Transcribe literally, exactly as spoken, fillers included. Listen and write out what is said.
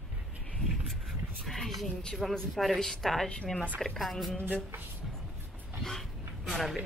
Ai, gente, vamos para o estágio. Minha máscara caindo. Maravilhoso.